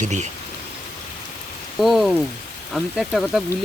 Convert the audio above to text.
দিয়ে। ও, আমি তো একটা কথা ভুলে।